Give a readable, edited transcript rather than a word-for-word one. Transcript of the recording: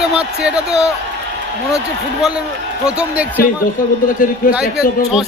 মারছে, এটা তো মনে হচ্ছে ফুটবলের প্রথম দেখছি। প্লিজ দর্শক বন্ধুর কাছে রিকোয়েস্ট, একটু আপনারা।